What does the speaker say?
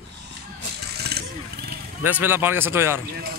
بسم اللہ پڑھ کے سٹو یار۔